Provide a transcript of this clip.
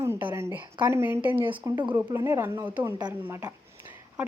ఉంటారండి. కానీ మెయింటైన్ చేసుకుంటూ గ్రూప్లోనే రన్ అవుతూ ఉంటారనమాట.